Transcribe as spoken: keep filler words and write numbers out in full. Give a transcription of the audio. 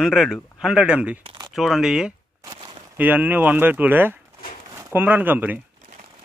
Hundred hundred ఎండి చూడండి, ఇవన్నీ one by టూలే, Qumran company.